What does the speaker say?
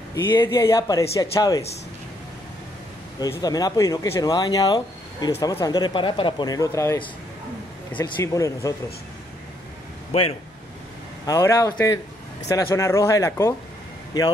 Y desde allá aparece a Chávez. Lo hizo también Apo, y no que se nos ha dañado y lo estamos tratando de reparar para ponerlo otra vez. Es el símbolo de nosotros. Bueno, ahora usted está en la zona roja de la CO. Y ahora